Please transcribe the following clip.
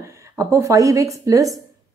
அப்போது 5x plus.